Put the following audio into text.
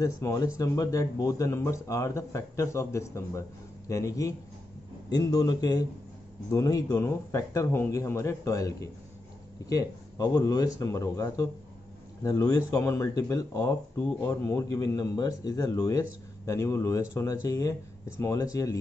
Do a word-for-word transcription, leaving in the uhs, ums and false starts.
The smallest number that both the numbers are the factors of this number, यानी कि इन दोनों के दोनों ही दोनों फैक्टर होंगे हमारे ट्वेल्व के, ठीक है, और वो लोएस्ट नंबर होगा। तो the lowest common multiple of two or more given numbers is the lowest, यानी वो लोएस्ट होना चाहिए, स्मॉलेस्ट या।